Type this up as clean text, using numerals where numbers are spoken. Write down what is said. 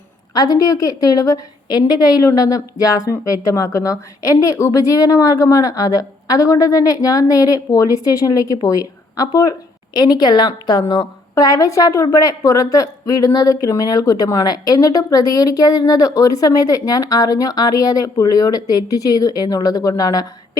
അതിന്റെയൊക്കെ തെളിവ് എന്റെ കയ്യിലുണ്ടെന്നും ജാസ്മിൻ വ്യക്തമാക്കുന്നു. എന്റെ ഉപജീവന മാർഗമാണ് അത്. അതുകൊണ്ട് തന്നെ ഞാൻ നേരെ പോലീസ് സ്റ്റേഷനിലേക്ക് പോയി. അപ്പോൾ എനിക്കെല്ലാം തന്നു. പ്രൈവറ്റ് ചാറ്റ് ഉൾപ്പെടെ പുറത്ത് വിടുന്നത് ക്രിമിനൽ കുറ്റമാണ്. എന്നിട്ടും പ്രതികരിക്കാതിരുന്നത് ഒരു സമയത്ത് ഞാൻ അറിഞ്ഞോ അറിയാതെ പുള്ളിയോട് തെറ്റ് ചെയ്തു എന്നുള്ളത് കൊണ്ടാണ്.